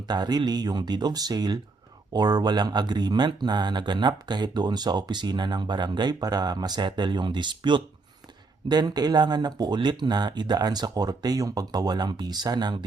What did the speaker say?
Voluntarily yung deed of sale or walang agreement na naganap kahit doon sa opisina ng barangay para masettle yung dispute. Then, kailangan na po ulit na idaan sa korte yung pagpawalang bisa ng